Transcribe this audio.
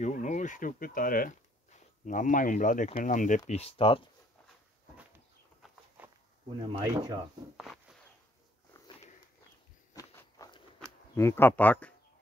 Eu nu știu cât are, n-am mai umblat de când l-am depistat. Punem aici un capac.